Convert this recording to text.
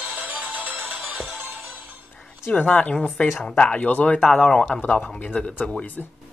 基本上，萤幕非常大，有时候会大到让我按不到旁边这个位置。